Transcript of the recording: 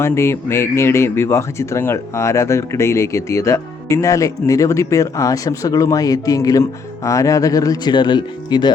റഹ്മാന്റെയും മേഘ്നയുടെയും വിവാഹ ചിത്രങ്ങൾ ആരാധകർക്കിടയിലേക്ക് എത്തിയത്. പിന്നാലെ നിരവധി പേർ ആശംസകളുമായി എത്തിയെങ്കിലും ആരാധകരിൽ ചിലരിൽ ഇത്